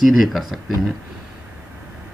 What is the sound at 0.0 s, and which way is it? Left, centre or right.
Speech, centre.